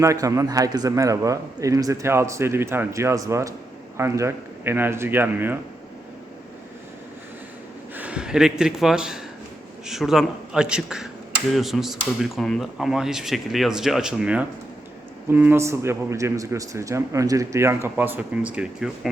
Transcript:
Kanalından herkese merhaba. Elimizde T650 bir tane cihaz var. Ancak enerji gelmiyor. Elektrik var. Şuradan açık görüyorsunuz 01 konumda ama hiçbir şekilde yazıcı açılmıyor. Bunu nasıl yapabileceğimizi göstereceğim. Öncelikle yan kapağı sökmemiz gerekiyor.